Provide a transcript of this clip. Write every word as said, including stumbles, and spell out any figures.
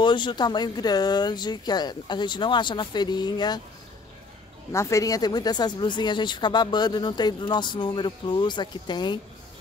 Hoje o tamanho grande, que a gente não acha na feirinha. Na feirinha tem muitas dessas blusinhas, a gente fica babando e não tem do nosso número plus, aqui tem.